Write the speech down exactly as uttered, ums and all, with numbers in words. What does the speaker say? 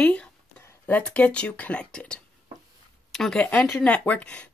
Let's get you connected. Okay, enter network.